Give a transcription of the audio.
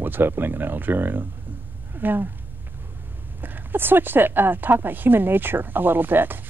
What's happening in Algeria. Yeah. Let's switch to talk about human nature a little bit.